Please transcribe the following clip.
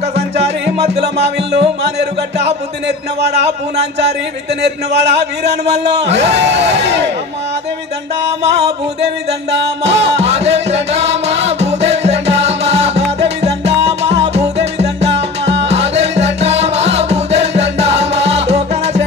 సంచారి మద్దుల మావిల్లు మానేరుగడ్డ బుద్ధి నేర్పినవాడా పూనాంచారి విద్య నేర్పినవాడా వీరనుమల్లో మాదేవి దండామా భూదేవి దండామా ఆదేవి దండామా భూదేవి దండామా మాదేవి దండామా భూదేవి దండామా ఆదేవి దండామా భూదేవి దండామా. లోకన.